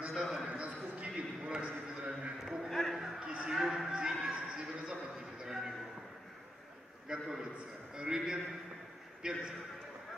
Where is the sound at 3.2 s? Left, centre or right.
Right.